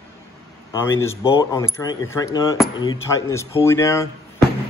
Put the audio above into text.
I mean this bolt on the crank, your crank nut, and you tighten this pulley down.